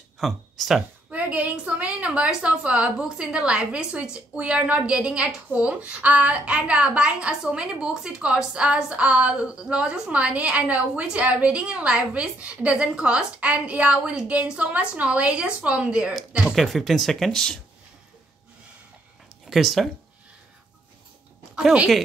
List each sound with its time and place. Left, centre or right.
0.2 s speech: centre
1.1 s a woman's voice: right
16.4 s speech: centre
19.4 s speech: centre